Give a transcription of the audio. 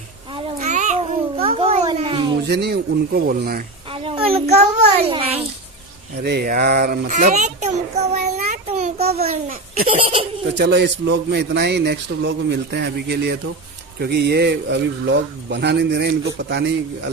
अरे उनको बोलना है। मुझे नहीं, उनको बोलना है। अरे उनको बोलना है। अरे यार मतलब अरे तुमको बोलना, तुमको बोलना। तो चलो इस व्लॉग में इतना ही, नेक्स्ट व्लॉग में मिलते हैं। अभी के लिए तो, क्योंकि ये अभी व्लॉग बना नहीं दे रहे, इनको पता नहीं।